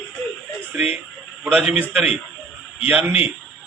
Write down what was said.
श्री पुडाजी मिस्त्री यांनी.